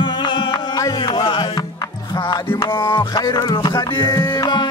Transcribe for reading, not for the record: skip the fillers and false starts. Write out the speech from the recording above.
Ay waay xaadimoo xayrul xadim.